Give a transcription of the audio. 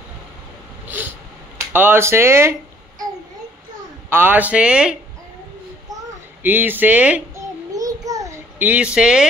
अ से, आ से, ई से, ई से।